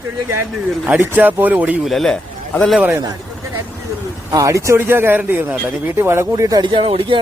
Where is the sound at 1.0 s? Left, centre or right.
Right.